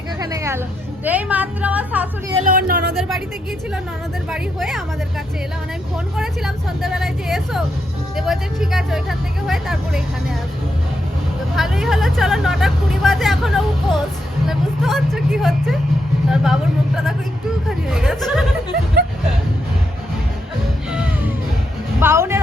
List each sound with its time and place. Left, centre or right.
0.2 s a sound: centre
1.0 s speech: centre
2.5 s speech: right
4.3 s speech: centre
6.1 s speech: centre
11.5 s speech: centre
22.0 s speech: centre